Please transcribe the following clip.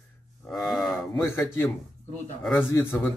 Мы хотим Круто. Развиться в